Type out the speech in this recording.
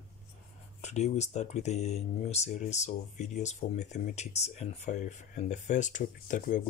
Today we start with a new series of videos for Mathematics N5, and the first topic that we are